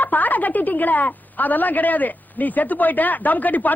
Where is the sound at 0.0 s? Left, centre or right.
Left.